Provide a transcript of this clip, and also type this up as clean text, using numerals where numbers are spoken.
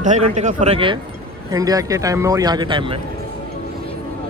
2.5 घंटे का फ़र्क है इंडिया के टाइम में और यहाँ के टाइम में।